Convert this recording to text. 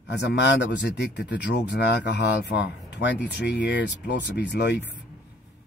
As a man that was addicted to drugs and alcohol for 23 years plus of his life.